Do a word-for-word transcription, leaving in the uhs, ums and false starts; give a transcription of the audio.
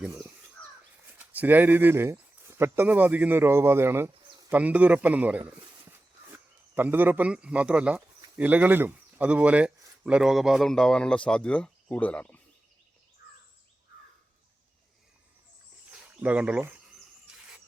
ശരിയായ രീതിയിൽ പെട്ടെന്ന് ബാധിക്കുന്ന ഒരു രോഗബാധയാണ് തണ്ടുതുരപ്പൻ എന്ന് പറയുന്നത്. തണ്ടുതുരപ്പൻ മാത്രമല്ല, ഇലകളിലും അതുപോലെ ഉള്ള രോഗബാധ ഉണ്ടാവാനുള്ള സാധ്യത കൂടുതലാണ്. ഇതാ കണ്ടല്ലോ.